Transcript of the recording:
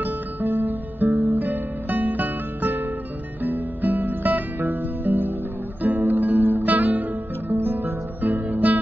(no speech)